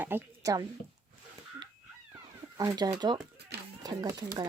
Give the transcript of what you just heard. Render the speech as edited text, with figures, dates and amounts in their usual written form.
액점. 아저저. 잠깐.